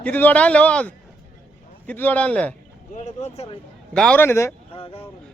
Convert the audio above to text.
किती जोड्या आणल्या हो आज? किती जोड्या आणल्या? गावरान इथं.